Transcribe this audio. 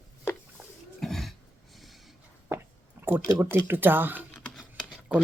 করতে করতে একটু চা।